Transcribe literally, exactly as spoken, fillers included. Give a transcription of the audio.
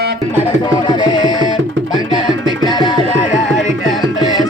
మధుసూదనే మంగళం విఘ్నరాజాయ విఘ్నహంత్రే.